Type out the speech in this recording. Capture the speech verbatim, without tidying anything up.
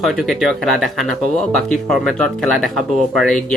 হয়তো কেতিয়াও খেলা দেখা নাপাব, বাকী ফৰ্মেটত খেলা দেখা পাব পাৰে ইণ্ডিয়া।